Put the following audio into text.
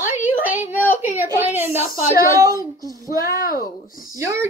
Why do you hate milk and you're putting it in the fudge? So gross. You're